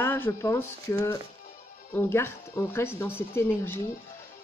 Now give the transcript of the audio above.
Je pense que on reste dans cette énergie.